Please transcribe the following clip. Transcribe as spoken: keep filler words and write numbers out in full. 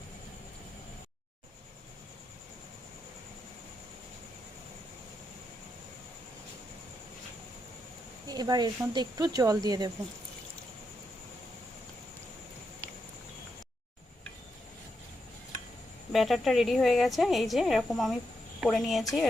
এবার এর মধ্যে একটু জল দিয়ে দেব। ব্যাটারটা রেডি হয়ে গেছে। এই যে এরকম আমি করে নিয়েছি।